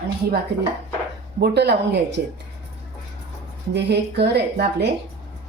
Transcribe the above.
आणि ही भाकरी बोटं लावून घ्यायची आहेत, म्हणजे हे कर आहेत ना आपले.